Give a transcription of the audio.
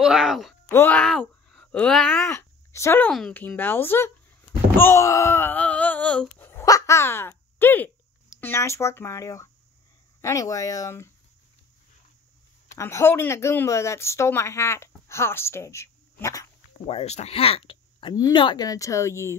Wow! Wow! Wow! So long, King Bowser. Oh! Haha! Did it! Nice work, Mario. Anyway, I'm holding the Goomba that stole my hat hostage. Now, where's the hat? I'm not gonna tell you.